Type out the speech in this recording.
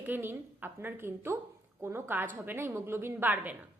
নিন, আপনার কিন্তু কোনো কাজ হবে না, হিমোগ্লোবিন বাড়বে না।